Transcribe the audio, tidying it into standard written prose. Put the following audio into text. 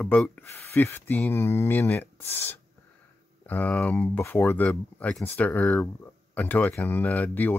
about 15 minutes before I can start, or until I can deal